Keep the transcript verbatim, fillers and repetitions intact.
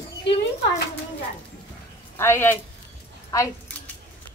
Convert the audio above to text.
Ayi, ayi, ayi.